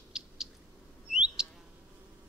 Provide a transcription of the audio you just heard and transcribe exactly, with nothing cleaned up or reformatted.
(no speech)